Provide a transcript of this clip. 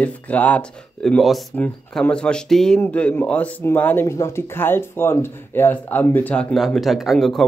11 Grad im Osten, kann man es verstehen. Im Osten war nämlich noch die Kaltfront erst am Mittag, Nachmittag angekommen.